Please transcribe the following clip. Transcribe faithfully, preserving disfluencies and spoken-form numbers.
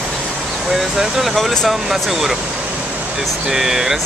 Pues adentro de la jaula estaba más seguro. Este, gracias.